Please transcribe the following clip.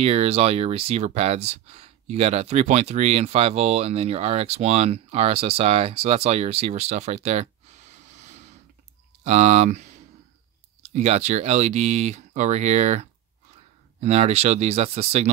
Here is all your receiver pads. You got a 3.3 and 5 volt, and then your RX1, RSSI. So that's all your receiver stuff right there. You got your LED over here, and I already showed these. That's the